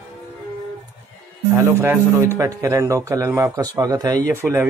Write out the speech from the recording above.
Hello friends, Rohit pet care and dog kennel में आपका स्वागत है। ये फुल हैवी।